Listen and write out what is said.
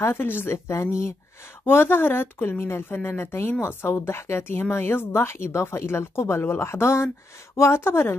في الجزء الثاني. وظهرت كل من الفنانتين وصوت ضحكاتهما يصدح، إضافة إلى القبل والأحضان. واعتبر.